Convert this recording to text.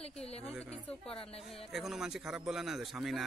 কি হইলো, এখন তো কিছু করার নাই ভাইয়া। এখনো মানুষ খারাপ বলে না যে স্বামী না।